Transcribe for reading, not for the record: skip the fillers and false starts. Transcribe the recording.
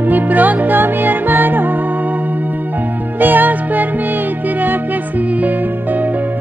Y pronto, mi hermano, Dios permitirá que sí.